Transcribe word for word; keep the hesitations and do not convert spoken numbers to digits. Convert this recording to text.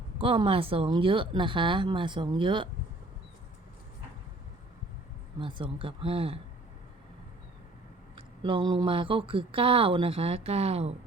ก็มาสองเยอะนะคะ มาสองเยอะ มาสองกับห้า ลองลงมาก็คือเก้านะคะเก้า